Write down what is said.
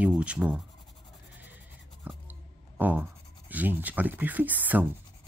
E o último, ó. Ó, gente, olha que perfeição.